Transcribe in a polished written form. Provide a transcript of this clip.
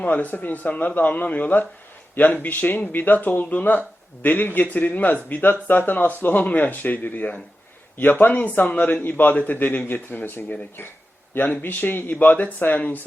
Maalesef insanlar da anlamıyorlar. Yani bir şeyin bidat olduğuna delil getirilmez. Bidat zaten aslı olmayan şeydir yani. Yapan insanların ibadete delil getirmesi gerekir. Yani bir şeyi ibadet sayan insan.